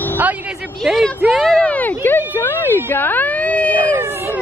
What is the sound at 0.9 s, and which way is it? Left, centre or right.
Speech, centre.